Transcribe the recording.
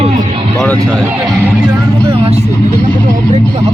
বড় ছয়। মুরলীধরনের মতো আসছে, দেখলাম দুটো অফ ব্রেক।